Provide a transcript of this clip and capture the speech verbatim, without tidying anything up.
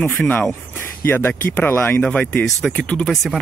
No final. E a daqui pra lá ainda vai ter. Isso daqui tudo vai ser maravilhoso.